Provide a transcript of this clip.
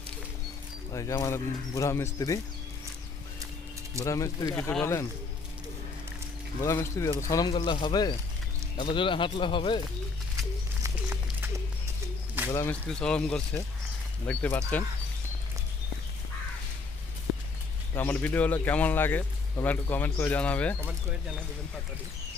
এই যে আমাদের বুড়া মিস্ত্রি, বুড়া মিস্ত্রি কিছু বলেন। বুড়া মিস্ত্রি এত শরম করলে হবে? এত জোরে হাঁটলে হবে? বুড়া মিস্ত্রি শরম করছে, দেখতে পাচ্ছেন। তো আমার ভিডিও হলো কেমন লাগে তোমরা একটু কমেন্ট করে জানাবে। কমেন্ট করে জানিয়ে দেবেন তাড়াতাড়ি।